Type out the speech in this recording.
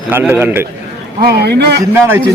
കണ്ട് കണ്ട്. ചിന്നാണ്.